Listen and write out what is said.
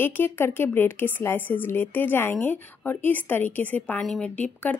एक एक करके ब्रेड के स्लाइसेस लेते जाएंगे और इस तरीके से पानी में डिप कर।